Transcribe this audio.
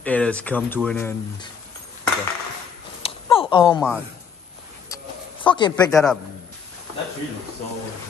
It has come to an end. Okay. Oh my. Fucking pick that up. That tree looks so.